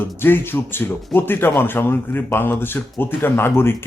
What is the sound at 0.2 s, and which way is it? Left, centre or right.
Speech, left.